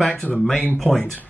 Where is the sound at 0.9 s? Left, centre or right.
Left.